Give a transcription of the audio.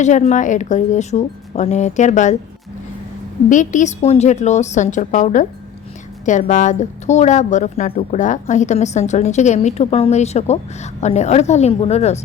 જારમાં એડ કરી દઈશું અને ત્યારબાદ 2 ટીસ્પૂન જેટલો સંચળ પાવડર, ત્યારબાદ થોડા બરફના ટુકડા. અહીં તમે સંચળની જગ્યાએ મીઠું પણ ઉમેરી શકો અને અડધા લીંબુનો રસ.